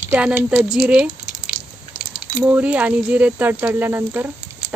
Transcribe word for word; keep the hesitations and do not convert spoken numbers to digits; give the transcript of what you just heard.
त्यानंतर जिरे, मोहरी आणि जिरे तडतडल्यानंतर.